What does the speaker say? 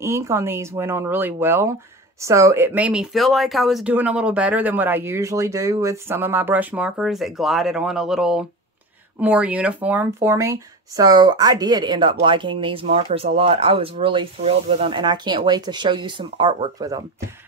Ink on these went on really well. So it made me feel like I was doing a little better than what I usually do with some of my brush markers. It glided on a little more uniform for me. So I did end up liking these markers a lot. I was really thrilled with them, and I can't wait to show you some artwork with them.